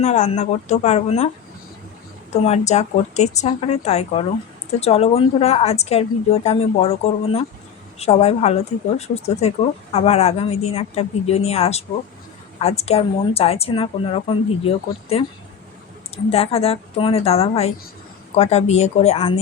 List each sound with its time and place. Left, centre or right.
0.0 s a woman's voice: left
2.4 s a woman's voice: left